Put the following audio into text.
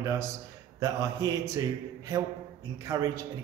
Us that are here to help, encourage and